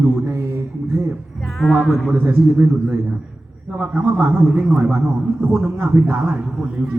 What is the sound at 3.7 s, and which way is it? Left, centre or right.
Speech, centre.